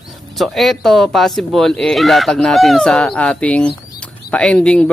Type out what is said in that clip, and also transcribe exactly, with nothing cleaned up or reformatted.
So ito possible eh, ilatag natin sa ating pa-ending.